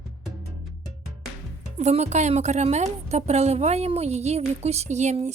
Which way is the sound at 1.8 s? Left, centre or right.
Right.